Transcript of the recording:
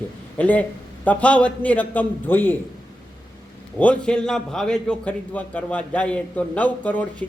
એટલે તફાવતની રકમ જોઈએ, હોલસેલના ભાવે જો ખરીદવા કરવા જઈએ તો 9 કરોડ.